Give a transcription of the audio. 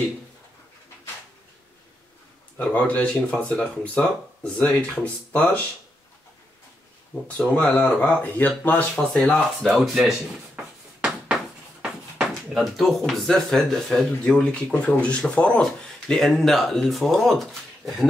34.5 زائد 15 مقسومة على 4 هي 12.37. غدوخو بزاف في هادو ديال اللي كيكون فيهم جوج الفروض، لأن الفروض هنا.